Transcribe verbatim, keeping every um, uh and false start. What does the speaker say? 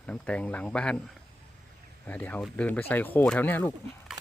น้ำแตงหลังบ้าน อ่าเดี๋ยวเราเดินไปใส่โคแถวเนี้ยลูก